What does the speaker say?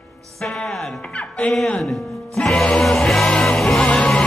Sad and disappointed.